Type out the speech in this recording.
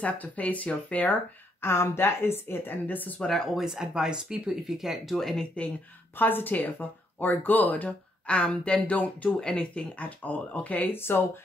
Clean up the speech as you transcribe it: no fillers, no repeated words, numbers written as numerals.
Have to face your fear. That is it. And this is what I always advise people. If you can't do anything positive or good, then don't do anything at all. Okay. So